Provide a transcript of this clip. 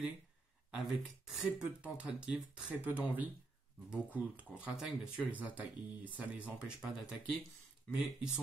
Avec très peu de tentatives, très peu d'envie, beaucoup de contre-attaques, bien sûr, ils attaquent, ça ne les empêche pas d'attaquer, mais ils sont